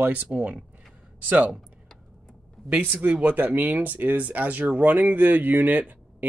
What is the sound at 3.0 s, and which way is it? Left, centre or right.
Speech, right.